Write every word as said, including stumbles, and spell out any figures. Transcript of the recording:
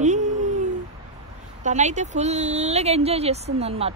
తనైతే ఫుల్గా ఎంజాయ్ చేస్తుంది అనమాట.